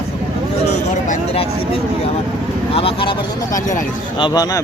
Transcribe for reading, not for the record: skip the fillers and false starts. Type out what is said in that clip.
ঘরে বান্ধে রাখছি, আবার খারাপের জন্য বান্ধে রাখছি। আভা না।